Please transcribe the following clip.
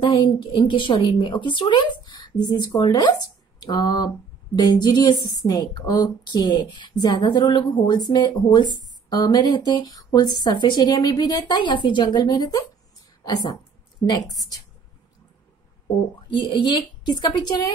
है इनके शरीर में। Okay students, this is called as dangerous snake. Okay, ज्यादातर वो लोग होल्स में रहते हैं, holes surface area में भी रहता है या फिर जंगल में रहता है ऐसा। नेक्स्ट, ओ ये किसका पिक्चर है?